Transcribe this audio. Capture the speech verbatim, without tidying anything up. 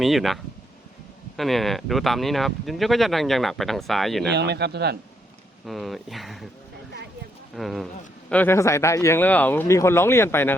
นี้อยู่นะ นั่นเนี่ยดูตามนี้นะครับยังก็จะยังยังหนักไปทางซ้ายอยู่นะ เอียงไหมครับทุกท่าน อืม เออเออทางสายตาเอียงแล้วเหรอมีคนร้องเรียนไปนะ